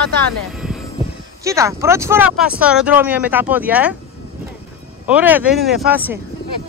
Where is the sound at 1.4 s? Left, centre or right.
Centre.